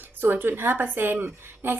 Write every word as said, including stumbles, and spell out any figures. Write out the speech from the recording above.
ศูนย์จุดห้าเปอร์เซ็นต์ใน